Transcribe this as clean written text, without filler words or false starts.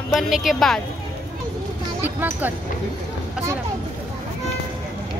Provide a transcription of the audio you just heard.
बनने के बाद टिकमार्क कर असं दाखव.